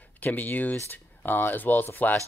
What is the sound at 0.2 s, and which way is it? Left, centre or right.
Speech, left.